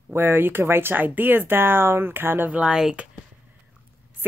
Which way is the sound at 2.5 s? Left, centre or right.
Centre.